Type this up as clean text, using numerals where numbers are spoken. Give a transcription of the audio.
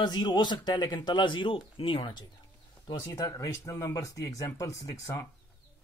Zero हो सकता है, लेकिन तला जीरो नहीं होना चाहिए। तो असी इत्थै रेशनल नंबर्स दी एग्जांपल्स लिखसां।